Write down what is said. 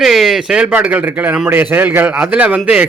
செயல்பாடுகள் இருக்குல்ல, நம்முடைய செயல்கள், அதில் வந்து.